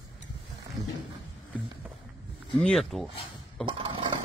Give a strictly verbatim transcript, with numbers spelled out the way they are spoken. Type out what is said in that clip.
Нету.